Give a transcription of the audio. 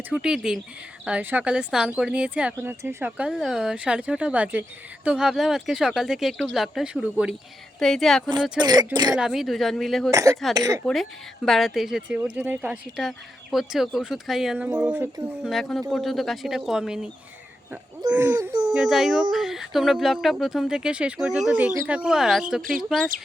ছুটির দিন, সকালে স্নান করে নিয়েছি। এখন হচ্ছে সকাল 6:30 বাজে। তো ভাবলাম আজকে সকাল থেকে একটু ব্লগটা শুরু করি। তো এই যে এখন হচ্ছে অর্জুন আর আমি দুজন মিলে হচ্ছে ছাদের উপরে বেড়াতে এসেছি। অর্জুনের কাশিটা হচ্ছে, ওকে ওষুধ খাইয়ে আনলাম, ওর ওষুধ এখনও পর্যন্ত কাশিটা কমেনি। যাই হোক, তোমরা ব্লগটা প্রথম থেকে শেষ পর্যন্ত দেখতে থাকো। আর আজ তো ক্রিসমাস।